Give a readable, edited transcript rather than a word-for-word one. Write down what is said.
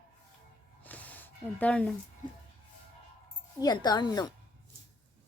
ಎಂತ ಹಣ್ಣು, ಎಂತ ಹಣ್ಣು.